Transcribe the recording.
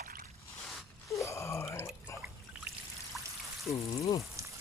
Alright.